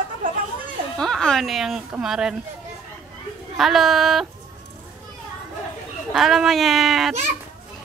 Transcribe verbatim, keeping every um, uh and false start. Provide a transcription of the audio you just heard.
Oh, ini yang kemarin. Halo. Halo monyet.